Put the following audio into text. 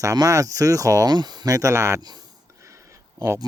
สามารถซื้อของในตลาด ออก